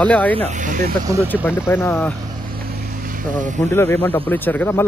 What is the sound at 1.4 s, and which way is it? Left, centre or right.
Speech, left.